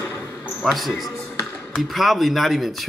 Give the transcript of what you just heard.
Watch this. He probably not even.